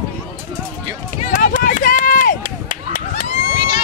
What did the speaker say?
Go, Parsons!